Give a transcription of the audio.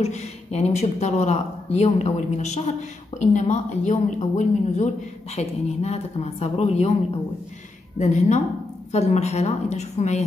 يعني ماشي بالضرورة اليوم الأول من الشهر، وإنما اليوم الأول من نزول الحيض، يعني هنا هذا كنعتبروه اليوم الأول. إذا هنا في هذه المرحلة، إذا شوفوا معايا.